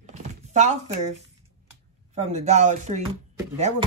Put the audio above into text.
Saucers from the Dollar Tree. That was